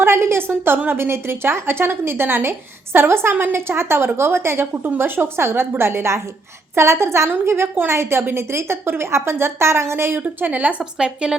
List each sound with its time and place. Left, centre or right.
0.0 s a woman's voice: right
4.6 s a woman's voice: right
10.2 s a woman's voice: right
10.9 s a woman's voice: centre